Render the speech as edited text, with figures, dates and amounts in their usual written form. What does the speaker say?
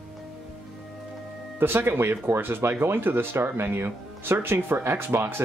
The second way, of course, is by going to the Start menu, searching for Xbox